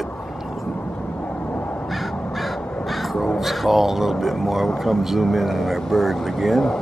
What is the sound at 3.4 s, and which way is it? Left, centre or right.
Speech, centre.